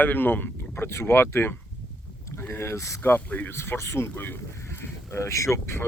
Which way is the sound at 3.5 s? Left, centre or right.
Left.